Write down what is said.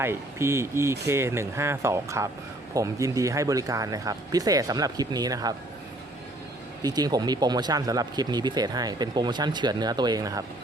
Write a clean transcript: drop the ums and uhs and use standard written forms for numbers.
PEK 152ครับ ผมยินดีให้บริการนะครับ พิเศษสำหรับคลิปนี้นะครับ จริงๆ ผมมีโปรโมชั่นสำหรับคลิปนี้พิเศษให้เป็นโปรโมชั่นเฉือนเนื้อตัวเองนะครับ